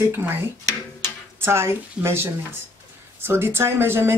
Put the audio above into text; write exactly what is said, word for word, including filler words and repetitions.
Take my thigh measurement. So the thigh measurement.